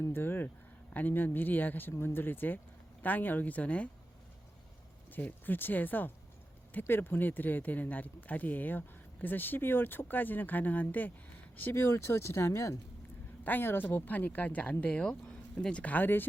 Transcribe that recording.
분들 아니면 미리 예약하신 분들 이제 땅이 얼기 전에 이제 굴취해서 택배를 보내드려야 되는 날이에요. 그래서 12월 초까지는 가능한데 12월 초 지나면 땅이 얼어서 못 파니까 이제 안 돼요. 근데 이제 가을에